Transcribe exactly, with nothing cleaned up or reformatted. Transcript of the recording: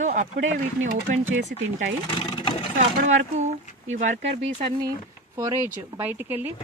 అప్పుడే వీటిని ఓపెన్ చేసి తింటాయి. సో అప్పటి వరకు ఈ వర్కర్ బీస్ అన్ని ఫోరేజ్ బయటికి వెళ్ళి.